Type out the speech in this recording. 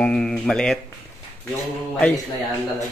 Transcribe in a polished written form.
Maliit. Yung maliit na yan, lalagyan.